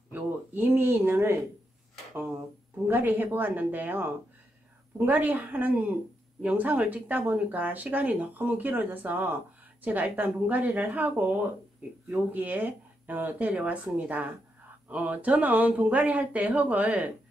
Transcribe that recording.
요 이미눈을 분갈이 해 보았는데요. 분갈이 하는 영상을 찍다 보니까 시간이 너무 길어져서 제가 일단 분갈이를 하고 여기에 데려왔습니다. 저는 분갈이 할 때 흙을